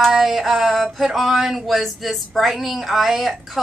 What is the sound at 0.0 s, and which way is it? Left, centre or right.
Speech, centre.